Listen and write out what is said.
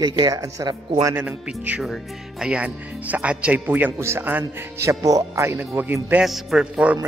Kaya ang sarap kuha na ng picture. Ayan, sa Achay po yan kung saan siya po ay nagwaging best performer.